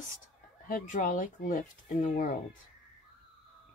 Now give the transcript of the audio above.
Hydraulic lift in the world.